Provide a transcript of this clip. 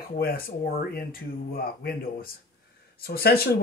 OS or into Windows. So essentially